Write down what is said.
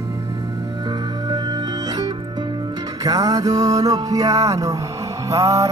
Cadono piano.